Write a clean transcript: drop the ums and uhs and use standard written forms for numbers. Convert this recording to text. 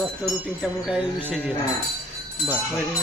असतं रुटीन, त्यामुळे काही विषय येत नाही. बरं.